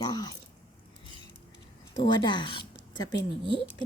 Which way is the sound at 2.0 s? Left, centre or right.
Centre.